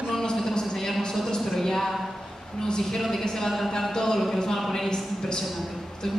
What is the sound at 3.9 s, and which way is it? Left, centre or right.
A man's voice, centre.